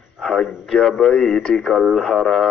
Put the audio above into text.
Hajja baytikal haram.